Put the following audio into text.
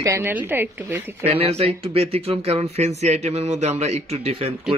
প্যানেলটা একটু ব্যতিক্রম, প্যানেলটা একটু ব্যতিক্রম, কারণ ফ্যান্সি আইটেমের মধ্যে আমরা একটু ডিফারেন্ট করে।